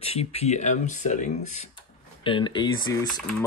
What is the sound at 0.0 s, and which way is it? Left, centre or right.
Speech, centre.